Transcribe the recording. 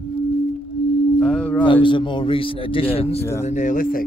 Oh, right. Those are more recent additions than the Neolithic.